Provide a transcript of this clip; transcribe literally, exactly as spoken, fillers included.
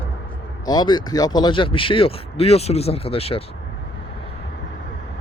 Abi yapılacak bir şey yok. Duyuyorsunuz arkadaşlar.